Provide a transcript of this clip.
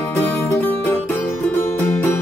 (no speech)